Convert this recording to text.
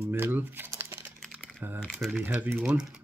Mill, fairly heavy one.